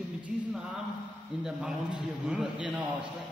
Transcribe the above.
Mit diesem Arm in der Mount hier rüber. Genau.